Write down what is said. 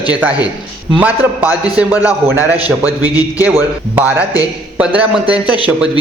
चर्चेत आहेत. मात्र 5 डिसेंबरला होणाऱ्या शपथविधीत केवळ 12 ते 15 मंत्र्यांचा शपथविधी.